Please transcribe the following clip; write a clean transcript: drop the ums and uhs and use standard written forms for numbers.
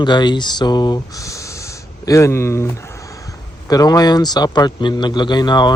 Guys. So, yun. Pero ngayon sa apartment, naglagay na ako.